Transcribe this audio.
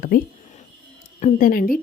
ఉంటుంది. అంతేనండి.